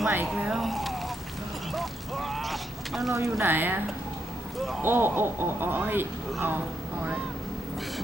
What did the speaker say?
ใหม่อีกแล้ว แล้วเราอยู่ไหนอะ โอ้โอ้โอ้โอ้ยเอาเอาเลย